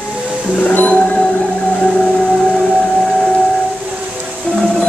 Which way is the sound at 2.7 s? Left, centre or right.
Centre.